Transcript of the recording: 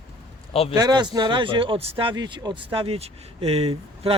Owies to Teraz na super. razie odstawić.